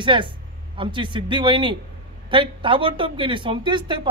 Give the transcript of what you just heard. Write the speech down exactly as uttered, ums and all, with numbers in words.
Mrs आमची सिद्धी वहिनी थंय ताबडतोब गेली, सोमतीच थंय.